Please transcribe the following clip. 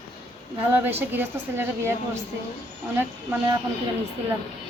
ভালোবেসে গৃহস্থ ছেলেরা বিয়ে করছি, অনেক মানে আপন করে নিয়েছিলাম।